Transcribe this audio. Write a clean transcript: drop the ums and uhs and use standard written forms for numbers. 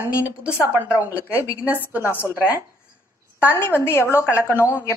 தண்ணின்னு புதுசாக பண்ணுறவங்களுக்கு, பிகினர்ஸ்க்கு நான் சொல்கிறேன். தண்ணி வந்து எவ்வளோ கலக்கணும்,